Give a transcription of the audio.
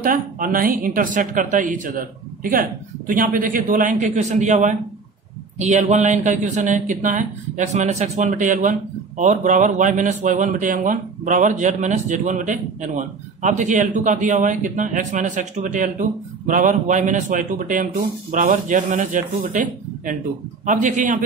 है और ना ही इंटरसेक्ट करता है ईच अदर, ठीक है। तो यहाँ पे देखिए दो लाइन का इक्वेशन दिया हुआ है, ये L1 line का इक्वेशन है, कितना है x minus x1 बटे L1 और बराबर y minus y1 बटे M1 बराबर z minus z1 बटे N1। आप देखिए L2 का दिया हुआ है कितना, x minus x2 बटे L2 बराबर y minus y2 बटे M2 बराबर z minus z2 बटे N2। अब देखिए यहाँ पे।